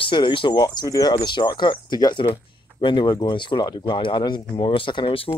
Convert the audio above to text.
Say they used to walk through there as a shortcut to get to the when they were going to school at the Granny Adams Memorial Secondary School.